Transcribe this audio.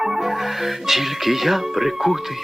Тільки я прикутий.